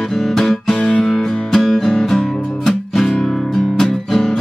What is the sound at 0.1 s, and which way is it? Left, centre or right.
Music, centre.